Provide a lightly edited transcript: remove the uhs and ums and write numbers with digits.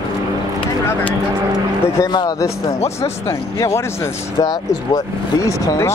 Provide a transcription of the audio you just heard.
And rubber. They came out of this thing. What's this thing? Yeah, what is this? That is what these came out.